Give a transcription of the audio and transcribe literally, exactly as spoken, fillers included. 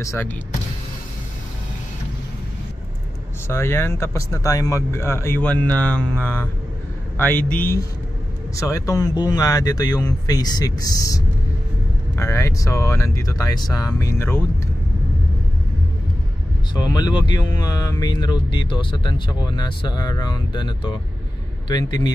Sa gate. So ayan, tapos na tayo mag-iwan ng uh, I D. So itong bunga, dito yung phase six. Alright, so nandito tayo sa main road. So maluwag yung uh, main road dito. Sa tansya ko nasa around ano to, twenty meters.